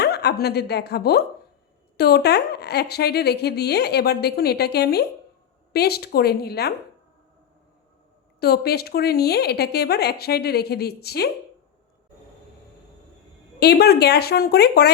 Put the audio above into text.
আপনাদের দেখাবো। তো ওটা এক সাইডে রেখে দিয়ে এবার দেখুন এটাকে আমি পেস্ট করে নিলাম। তো পেস্ট করে নিয়ে এটাকে এবার এক সাইডে রেখে দিচ্ছি। এবার গ্যাস অন করে কড়াই।